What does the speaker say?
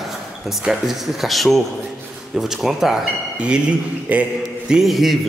Esse cachorro, eu vou te contar, ele é terrível.